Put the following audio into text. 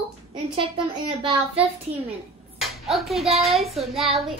And check them in about 15 minutes. Okay guys, so now we